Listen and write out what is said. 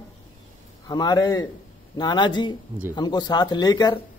हमारे नाना जी हमको साथ लेकर।